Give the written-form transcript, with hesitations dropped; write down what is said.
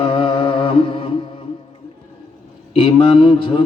ইমান।